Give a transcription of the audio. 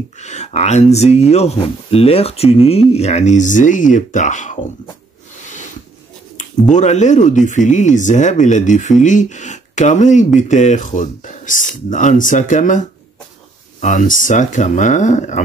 عن زيهم، leur tenue يعني الزي بتاعهم. Pour aller au défilé، للذهاب إلى défilé، كامي بتاخد un sac à main، un sac à main.